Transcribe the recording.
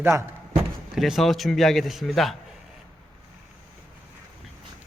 그래서 준비하게 됐습니다.